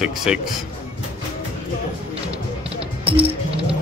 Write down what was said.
6-6.